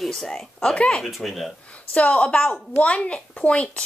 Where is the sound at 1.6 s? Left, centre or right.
Left.